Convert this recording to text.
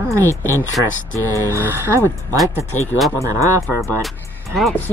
Interesting. I would like to take you up on that offer, but I don't see